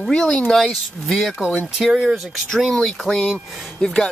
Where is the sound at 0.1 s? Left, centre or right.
Centre.